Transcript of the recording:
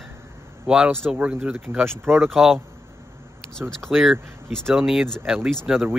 Waddle's still working through the concussion protocol, so it's clear he still needs at least another week.